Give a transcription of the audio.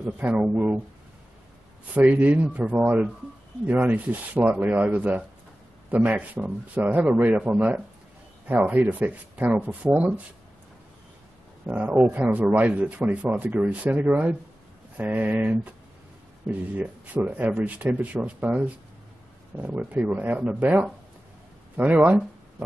The panel will feed in, provided you're only just slightly over the maximum. So have a read up on that, how heat affects panel performance. All panels are rated at 25 degrees centigrade, and which is your sort of average temperature, I suppose, where people are out and about. So anyway, I